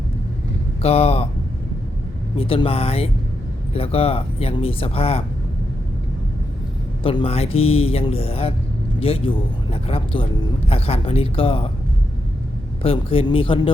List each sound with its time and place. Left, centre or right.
0.8 s speech: left
2.3 s speech: left
7.0 s speech: left
12.8 s speech: left